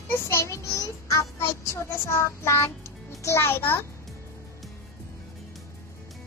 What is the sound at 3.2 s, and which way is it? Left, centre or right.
Speech, left.